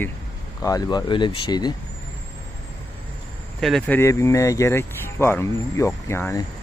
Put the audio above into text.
Galiba öyle bir şeydi. Teleferiğe binmeye gerek var mı? Yok yani.